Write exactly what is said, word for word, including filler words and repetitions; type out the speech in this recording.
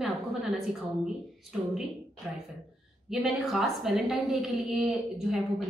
मैं आपको बनाना सिखाऊंगी strawberry trifle. ये मैंने ख़ास वैलेंटाइन डे के लिए जो है वो।